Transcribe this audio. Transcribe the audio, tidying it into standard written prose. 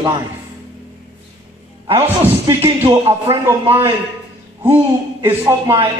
Life. I also speaking to a friend of mine who is of my